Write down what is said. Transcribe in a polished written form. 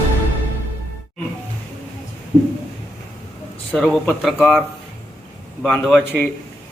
सर्व पत्रकार बांधवाचे.